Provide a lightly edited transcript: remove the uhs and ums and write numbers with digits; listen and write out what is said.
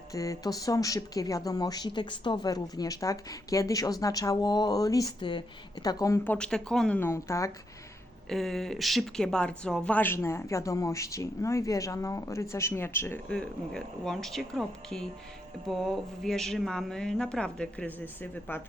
To są szybkie wiadomości tekstowe również, tak? Kiedyś oznaczało listy, taką pocztę konną, tak? Szybkie bardzo, ważne wiadomości. No i wieża, no rycerz mieczy, mówię, łączcie kropki, bo w wieży mamy naprawdę kryzysy, wypadki.